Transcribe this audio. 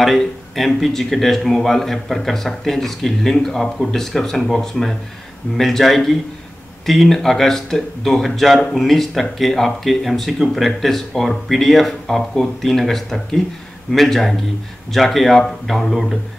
हमारे MPGK test mobile app पर कर सकते हैं, जिसकी लिंक आपको डिस्क्रिप्शन बॉक्स में मिल जाएगी। 3 अगस्त 2019 तक के आपके MCQ practice और PDF आपको 3 अगस्त तक की मिल जाएंगी, जाके आप डाउनलोड।